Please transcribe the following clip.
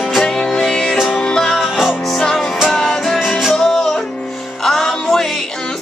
Blame it on my old son, Father Lord. I'm waiting.